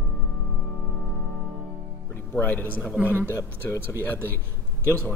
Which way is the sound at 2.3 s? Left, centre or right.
Left.